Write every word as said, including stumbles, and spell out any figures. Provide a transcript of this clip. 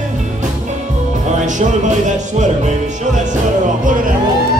All right, show everybody that sweater, baby. Show that sweater off. Look at that woman.